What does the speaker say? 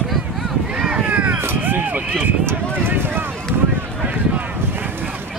Things what kills me.